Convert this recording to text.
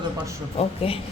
ওকে।